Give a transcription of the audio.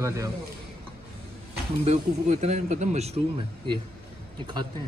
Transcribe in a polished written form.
ले आओ। उन बेवकूफ़ों को इतना नहीं पता मशरूम है ये खाते हैं।